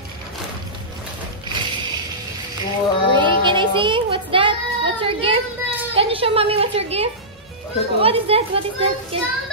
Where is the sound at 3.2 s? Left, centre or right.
Centre.